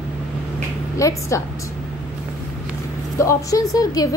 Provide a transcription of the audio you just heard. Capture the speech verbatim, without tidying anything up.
Let's start. The options are given.